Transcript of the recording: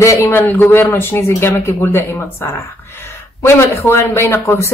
دائما ال gobierno cinese كاع ما كيقول دائما الصراحة. المهم الاخوان، بين قوسين.